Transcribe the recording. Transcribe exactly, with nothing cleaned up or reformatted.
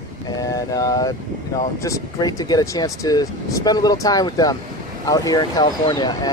And, uh, you know, just great to get a chance to spend a little time with them out here in California.